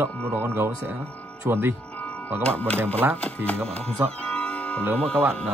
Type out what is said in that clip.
Lúc đó con gấu sẽ chuồn đi. Và các bạn bật đèn flash thì các bạn cũng không sợ. Còn nếu mà các bạn